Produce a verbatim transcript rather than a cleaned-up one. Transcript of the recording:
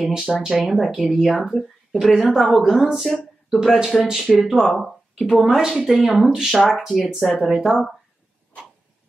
Instante ainda, aquele yantra, representa a arrogância do praticante espiritual, que por mais que tenha muito Shakti, et cetera e tal,